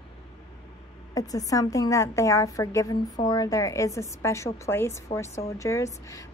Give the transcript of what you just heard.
It's something that they are forgiven for. There is a special place for soldiers.